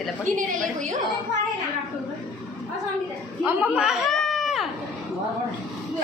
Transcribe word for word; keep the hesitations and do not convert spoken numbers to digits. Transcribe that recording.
किनेर ल्याएको यो। आमामा।